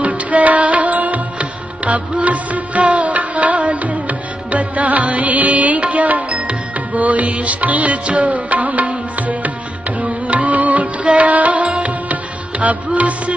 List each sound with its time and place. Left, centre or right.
0.0 s music: right